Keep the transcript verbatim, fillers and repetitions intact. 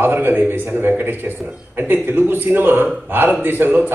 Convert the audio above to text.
ఫాదర్గా నేను వేశాను, వెంకటేష్ చేస్తున్నాడు. అంటే తెలుగు సినిమా భారతదేశంలో.